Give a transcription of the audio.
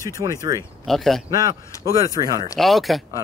223. Okay. Now, we'll go to 300. Oh, okay.